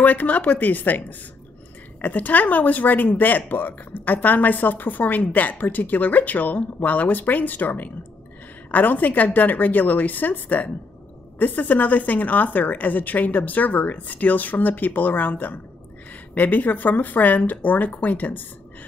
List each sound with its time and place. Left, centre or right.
0.0 s speech: left